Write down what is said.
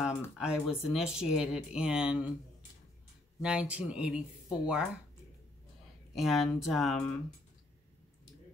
I was initiated in 1984, and